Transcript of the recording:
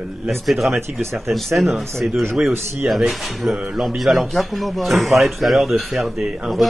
L'aspect dramatique de certaines scènes, c'est de jouer aussi avec l'ambivalence. Je vous parlais tout à l'heure de faire un